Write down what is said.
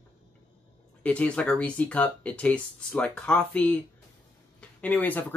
It tastes like a Reese cup. It tastes like coffee. Anyways, have a great